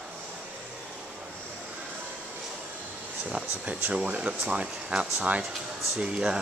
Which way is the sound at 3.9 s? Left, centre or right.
Right.